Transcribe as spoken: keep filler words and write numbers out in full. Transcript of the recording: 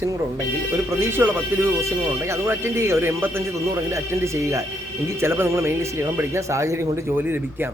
കൂടെ ഉണ്ടെങ്കിൽ, ഒരു പ്രതീക്ഷയുള്ള പത്ത് രൂപ ക്വസ്റ്റ്യൻ കൂടെ ഉണ്ടെങ്കിൽ അതുകൂടെ അറ്റൻഡ് ചെയ്യുക. ഒരു എൺപത്തഞ്ച് തൊണ്ണൂറെങ്കിലും അറ്റൻഡ് ചെയ്യുക. എങ്കിൽ ചിലപ്പോൾ നിങ്ങൾ മെയിൻ ലിസ്റ്റിൽ ഇടം പിടിക്കാം, സാഹചര്യം കൊണ്ട് ജോലി ലഭിക്കാം.